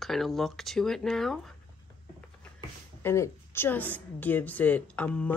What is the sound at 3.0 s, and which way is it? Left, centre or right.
A woman's voice, centre.